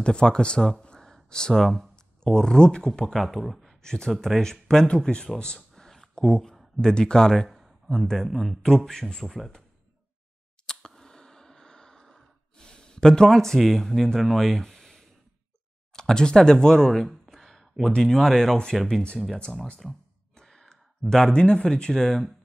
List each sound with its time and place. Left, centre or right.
0.0 s speech: centre
0.8 s a sound: centre
2.9 s speech: centre
3.8 s speech: centre
5.4 s a sound: centre
6.8 s speech: centre
11.0 s snort: centre
15.9 s speech: centre
17.3 s a sound: centre
18.1 s speech: centre
19.8 s speech: centre
20.3 s gasp: centre
21.1 s speech: centre